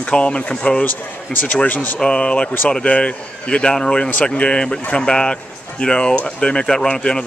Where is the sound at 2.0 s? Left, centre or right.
Centre.